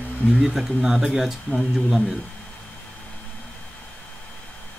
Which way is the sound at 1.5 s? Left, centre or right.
Centre.